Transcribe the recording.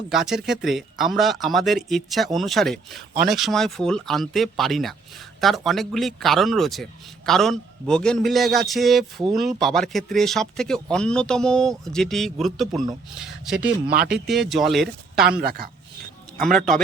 গাছের ক্ষেত্রে আমরা আমাদের ইচ্ছা অনুসারে অনেক সময় ফুল আনতে পারি না, তার অনেকগুলি কারণ রয়েছে। কারণ বোগেনভিলিয়া গাছে ফুল পাওয়ার ক্ষেত্রে সবথেকে অন্যতম যেটি গুরুত্বপূর্ণ সেটি মাটিতে জলের টান রাখা। আমরা টবে।